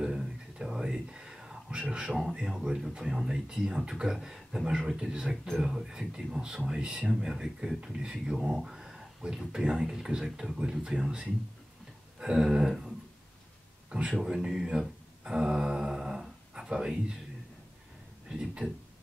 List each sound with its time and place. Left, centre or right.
0.0 s whispering: centre
2.3 s speech: centre
13.8 s a man's voice: centre
14.2 s speech: centre
18.3 s speech: centre